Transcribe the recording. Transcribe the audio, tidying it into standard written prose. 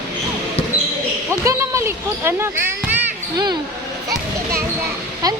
Huwag ka na malikot, anak. Mama.